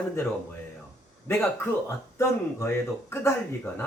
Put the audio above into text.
하는 대로가 뭐예요? 내가 그 어떤 거에도 끄달리거나.